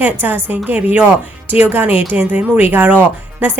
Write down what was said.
ခန့်ကျဆင်းခဲ့ပြီးတော့တရုတ်ကနေတင်သွင်းမှုတွေကတော့